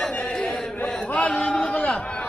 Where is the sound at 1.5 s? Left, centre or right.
Left.